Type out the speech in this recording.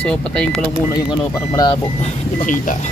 So patayin ko lang muna yung ano para malabo, hindi makita.